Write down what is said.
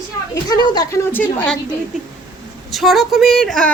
এখানেও দেখানো হচ্ছে 1 2 3 6 রকমের।